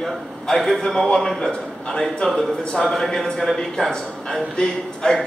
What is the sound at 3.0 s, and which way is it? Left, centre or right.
A man's voice, centre.